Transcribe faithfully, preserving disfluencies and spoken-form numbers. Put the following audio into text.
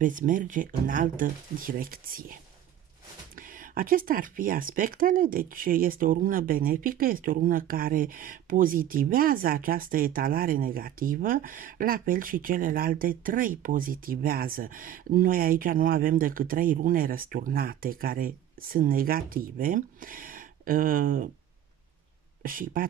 Veți merge în altă direcție. Acestea ar fi aspectele, deci este o rună benefică, este o rună care pozitivează această etalare negativă, la fel și celelalte trei pozitivează. Noi aici nu avem decât trei rune răsturnate care sunt negative uh, și patru.